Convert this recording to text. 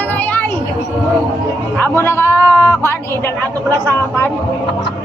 Ay, ay. Amo na nga, kuan, idal ato pala sa kuan.